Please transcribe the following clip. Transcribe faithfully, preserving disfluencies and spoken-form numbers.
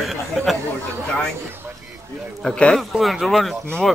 Okay.